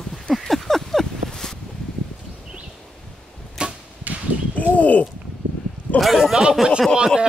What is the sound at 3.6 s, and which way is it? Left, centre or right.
Arrow, right.